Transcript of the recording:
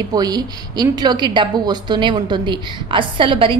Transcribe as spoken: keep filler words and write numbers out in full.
పోయి ఇంట్లోకి డబ్బు వస్తూనే ఉంటుంది. అస్సలు భరి.